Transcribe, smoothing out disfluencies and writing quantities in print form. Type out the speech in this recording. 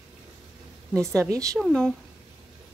Ne savish o no?